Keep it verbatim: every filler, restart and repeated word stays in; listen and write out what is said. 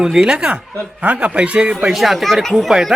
दिला का? हा का? पैसे पैसे आत्याकडे खूप आहेत. हा.